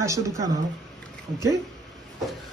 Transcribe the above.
Do canal, ok?